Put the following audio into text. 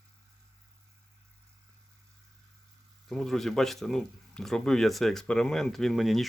Тому, друзі, бачите, ну, зробив я цей експеримент, він мені нічого.